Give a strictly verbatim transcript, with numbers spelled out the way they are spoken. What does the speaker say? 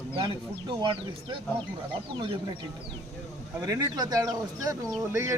దానికి food water ఇస్తే కోపం రాదు. అప్పుడు నువ్వు చెప్పినట్టు వింటుంది. అవి రెండిట్లో తేడా వస్తే నువ్వు లెయ్య.